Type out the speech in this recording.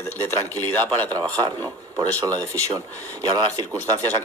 De tranquilidad para trabajar, ¿no? Por eso la decisión. Y ahora las circunstancias han